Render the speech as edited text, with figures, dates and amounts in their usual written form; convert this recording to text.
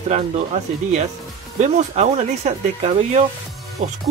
Mostrando hace días, vemos a una Lisa de cabello oscuro.